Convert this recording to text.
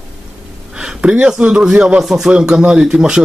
Приветствую, друзья, вас на своем канале Тимошевский.